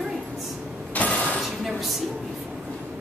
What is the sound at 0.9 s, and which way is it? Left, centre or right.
Mechanisms, left.